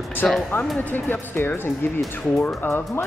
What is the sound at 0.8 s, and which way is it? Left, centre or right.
Speech, left.